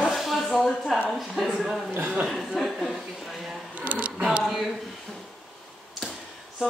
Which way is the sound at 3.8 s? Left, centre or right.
Right.